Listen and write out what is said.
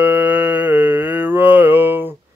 Royal.